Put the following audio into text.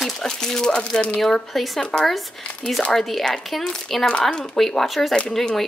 Keep a few of the meal replacement bars. These are the Atkins, and I'm on Weight Watchers. I've been doing Weight